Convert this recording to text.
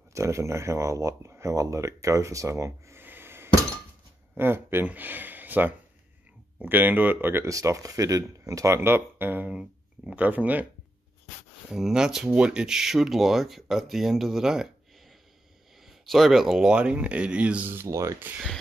I don't even know how I let it go for so long. Yeah, bin. So we'll get into it. I'll get this stuff fitted and tightened up and we'll go from there. And that's what it should like at the end of the day. Sorry about the lighting. It is like